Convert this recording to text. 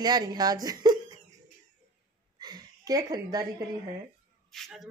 ले रही है आज। के खरीदारी करी है? आज।